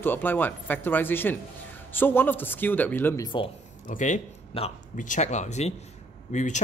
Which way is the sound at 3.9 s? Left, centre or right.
Left.